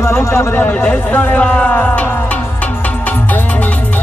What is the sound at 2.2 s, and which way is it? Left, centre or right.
Music, left.